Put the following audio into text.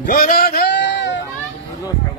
Joy Radhe.